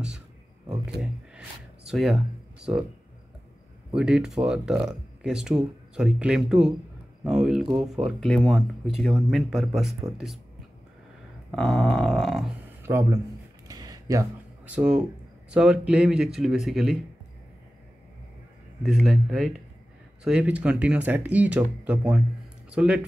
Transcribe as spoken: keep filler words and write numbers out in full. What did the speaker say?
Okay, so yeah, so we did for the case two, sorry, claim two. Now we'll go for claim one, which is our main purpose for this uh, problem. Yeah, so so our claim is actually basically this line, right? So f is continuous at each of the point. So let